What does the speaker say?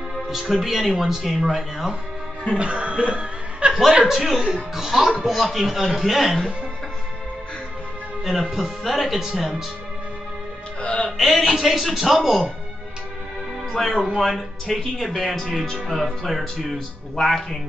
This could be anyone's game right now. Player 2 cock blocking again in a pathetic attempt. And he takes a tumble. Player 1 taking advantage of player 2's lacking